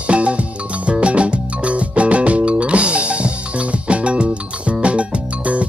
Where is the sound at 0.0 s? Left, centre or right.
Right.